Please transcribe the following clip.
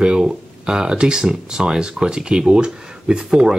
A decent size QWERTY keyboard with 4